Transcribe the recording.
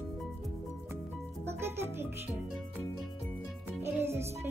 Look at the picture. It is a